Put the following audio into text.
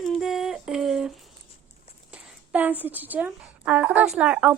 Şimdi ben seçeceğim. Arkadaşlar.